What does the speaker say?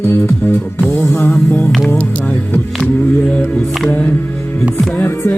Про Бога мого хай почує усе, він серце.